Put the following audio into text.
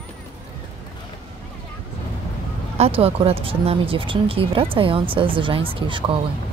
A tu akurat przed nami dziewczynki wracające z żeńskiej szkoły.